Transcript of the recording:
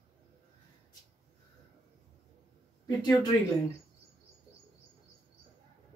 Pituitary gland.